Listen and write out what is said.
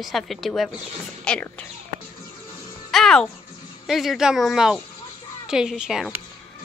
Just have to do everything for Ennard. Ow! There's your dumb remote. Change your channel.